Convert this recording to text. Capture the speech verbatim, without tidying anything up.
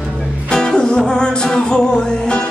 Learn to avoid.